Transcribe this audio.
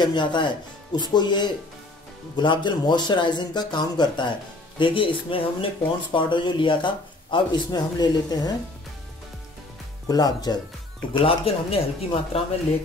जम जाता है, उसको ये गुलाब जल मॉइस्चराइजिंग का काम करता है। देखिए इसमें हमने पॉन्ड्स पाउडर जो लिया था, अब इसमें हम ले लेते हैं गुलाब जल। तो गुलाब जल हमने हल्की मात्रा में ले।